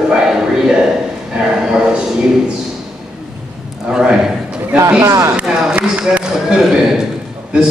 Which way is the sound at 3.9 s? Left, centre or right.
Centre.